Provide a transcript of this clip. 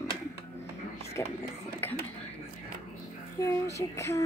Just get my thing coming. Here's your cup.